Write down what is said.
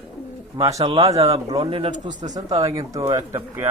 মাশাআল্লাহ, যারা ব্লন্ডিনেট খুঁজতেছেন তারা কিন্তু একটা পেয়ার।